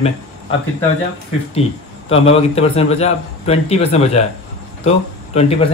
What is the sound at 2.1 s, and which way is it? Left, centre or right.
A man's voice, centre.